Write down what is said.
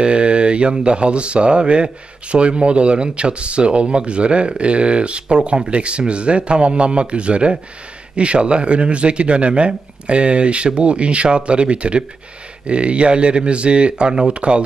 Yanında halı saha ve soyunma odalarının çatısı olmak üzere spor kompleksimiz de tamamlanmak üzere. İnşallah önümüzdeki döneme işte bu inşaatları bitirip yerlerimizi Arnavut.